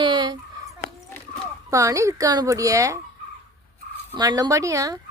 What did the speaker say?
പണി ഇരിക്കാണ് പൊടിയേ, മണ്ണും പണിയാ.